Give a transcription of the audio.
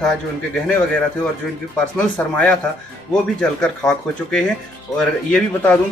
था, जो इनके गहने वगैरह थे और जो इनके पर्सनल सरमाया था वो भी जलकर खाक हो चुके हैं। और ये भी बता दूं।